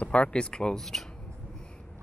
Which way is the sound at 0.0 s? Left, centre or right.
Left.